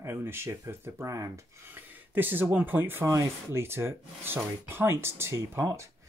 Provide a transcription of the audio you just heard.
Ownership of the brand. This is a 1.5 litre, sorry, pint teapot.